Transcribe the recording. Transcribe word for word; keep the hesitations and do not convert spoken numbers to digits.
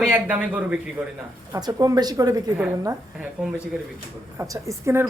আমি এক দামে গরু বিক্রি করি না। আচ্ছা, কম বেশি করে বিক্রি করবেন না? হ্যাঁ, কম বেশি করে বিক্রি করব। আচ্ছা, স্ক্রিনের।